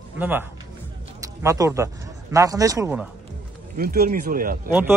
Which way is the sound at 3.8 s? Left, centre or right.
Right.